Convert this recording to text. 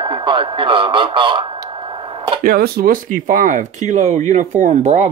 5 Kilo, low power. Yeah, this is Whiskey 5, Kilo Uniform Bravo.